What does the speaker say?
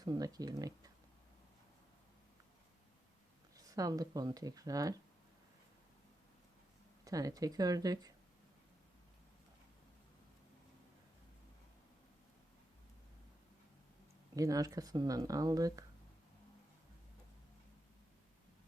Arkasındaki ilmekten saldık onu tekrar. Bir tane tek ördük. Yine arkasından aldık.